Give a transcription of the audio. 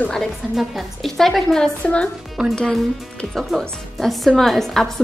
Zum Alexanderplatz. Ich zeige euch mal das Zimmer und dann geht's auch los. Das Zimmer ist absolut